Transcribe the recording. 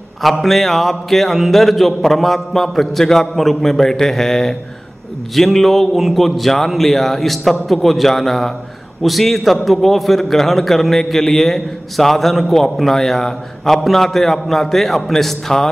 अपने आप के अंदर जो परमात्मा प्रत्यगात्म रूप में बैठे हैं, जिन लोग उनको जान लिया, इस तत्व को जाना, उसी तत्व को फिर ग्रहण करने के लिए साधन को अपनाया, अपनाते अपनाते अपने स्थान।